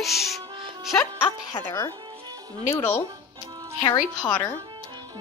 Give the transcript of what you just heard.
Shut Up Heather, Noodle, Harry Potter,